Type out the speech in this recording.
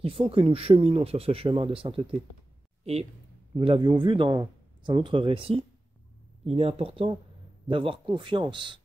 qui font que nous cheminons sur ce chemin de sainteté. Et nous l'avions vu dans un autre récit, il est important d'avoir confiance.